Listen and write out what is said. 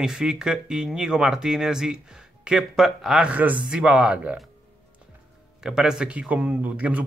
Benfica, Iñigo Martínez e Kepa Arrizabalaga, que aparece aqui como, digamos, o